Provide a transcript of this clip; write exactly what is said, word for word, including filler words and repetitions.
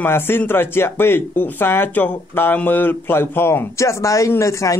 ម៉ាស៊ីនត្រជាក់ពេក ឧស្សាហ៍ចុះដើរមើលផ្លូវផង។ ជាក់ស្ដែងនៅថ្ងៃ